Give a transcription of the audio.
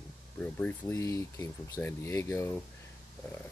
Real briefly, came from San Diego.